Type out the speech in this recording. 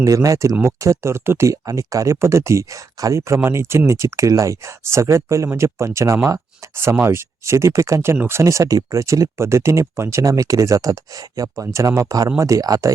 निर्णयातील मुख्य तरतुदी आणि कार्यपद्धती खालीलप्रमाणे इथे निश्चित केलेला आहे. सगळ्यात पहिले म्हणजे पंचनामा समावेश. शेती पिकांच्या नुकसानीसाठी प्रचलित पद्धतीने पंचनामे केले जातात. या पंचनामा फॉर्ममध्ये आता.